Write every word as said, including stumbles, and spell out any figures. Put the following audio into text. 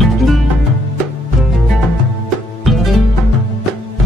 (no speech)